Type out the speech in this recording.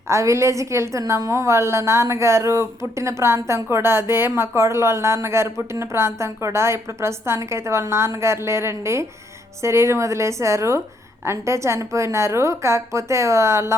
ఆ విలేజ్కి వెళ్తున్నాము. వాళ్ళ నాన్నగారు పుట్టిన ప్రాంతం కూడా అదే. మా కోడలు వాళ్ళ నాన్నగారు పుట్టిన ప్రాంతం కూడా. ఇప్పుడు ప్రస్తుతానికైతే వాళ్ళ నాన్నగారు లేరండి, శరీరం వదిలేశారు, అంటే చనిపోయినారు. కాకపోతే వాళ్ళ